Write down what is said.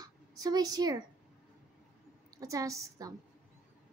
Somebody's here. Let's ask them.